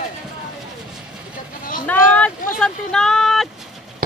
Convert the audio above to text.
नाच बसंती नाच।